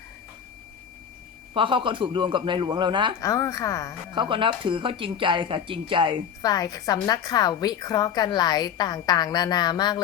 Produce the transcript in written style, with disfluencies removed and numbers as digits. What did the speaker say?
เพราะเขาก็ถูกดวงกับในหลวงเรานะ อ๋อค่ะ เขาก็นับถือเขาจริงใจค่ะ จริงใจ ฝ่ายสำนักข่าววิเคราะห์กันหลายต่างๆ นานามาก